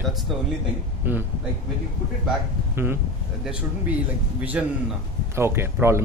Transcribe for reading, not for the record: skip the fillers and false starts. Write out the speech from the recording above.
That's the only thing. Like when you put it back, there shouldn't be like vision. Okay, problem.